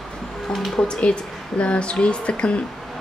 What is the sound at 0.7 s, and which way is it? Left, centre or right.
Speech, left.